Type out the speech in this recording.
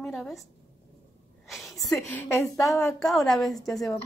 Mira, ¿ves? Sí, estaba acá, ahora ves, ya se va.